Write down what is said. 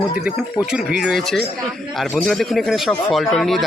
মধ্যে দেখুন প্রচুর ভিড় রয়েছে। আর বন্ধুরা দেখুন এখানে সব ফল টল নিয়ে।